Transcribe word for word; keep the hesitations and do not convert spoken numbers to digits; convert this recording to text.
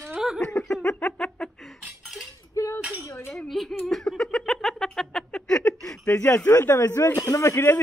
Creo que lloré, mi. Te decía, suéltame, suéltame, no me querías.